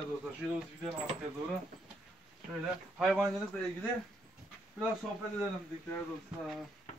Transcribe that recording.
Dostlar, şöyle gidelim arkaya doğru. Şöyle hayvancılıkla ilgili biraz sohbet edelim dedik değerli dostlar.